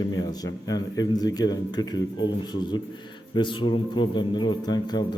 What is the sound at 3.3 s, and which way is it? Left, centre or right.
A man's voice, left.